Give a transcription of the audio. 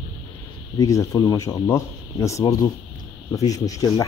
بيجي زي الفل ما شاء الله. بس برضو مفيش مشكلة.